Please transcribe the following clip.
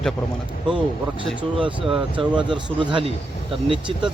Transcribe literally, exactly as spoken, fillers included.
मोठ्या प्रमाणात. हो, वृक्ष चळवळ चळवळ जर सुरू झाली तर निश्चितच.